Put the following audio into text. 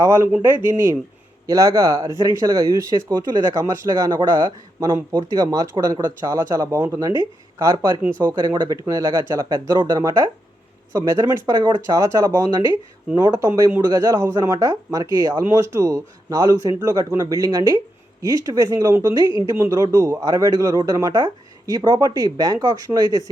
కావాలనుకుంటే దీన్ని ఇలాగా రెసిడెన్షియల్గా యూజ్ చేసుకోవచ్చు, లేదా కమర్షియల్గా అయినా కూడా మనం పూర్తిగా మార్చుకోవడానికి కూడా చాలా చాలా బాగుంటుందండి. కార్ పార్కింగ్ సౌకర్యం కూడా పెట్టుకునేలాగా చాలా పెద్ద రోడ్డు అనమాట. సో మెజర్మెంట్స్ పరంగా కూడా చాలా చాలా బాగుందండి. 193 గజాల హౌస్ అనమాట. మనకి ఆల్మోస్ట్ 4 సెంట్లో కట్టుకున్న బిల్డింగ్ అండి. ఈస్ట్ ఫేసింగ్లో ఉంటుంది. ఇంటి ముందు రోడ్డు 60 అడుగుల రోడ్డు అనమాట. ఈ ప్రాపర్టీ బ్యాంక్ ఆప్షన్లో అయితే.